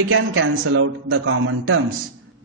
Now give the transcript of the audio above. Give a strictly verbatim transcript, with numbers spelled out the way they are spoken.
We can cancel out the common terms.